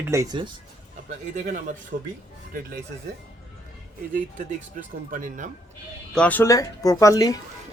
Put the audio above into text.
Licence আপনার এই দেখেন আমার ছবি ট্রেড লাইসেন্সে, এই যে ইত্যাদি এক্সপ্রেস কোম্পানির নাম। তো আসলে প্রপারলি।